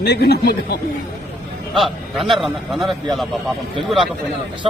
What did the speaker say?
నీకు నమ్మకం. Runner up ఇవ్వాలబ్బా, పాపం తెలుగు రాకపోయినా కష్టం.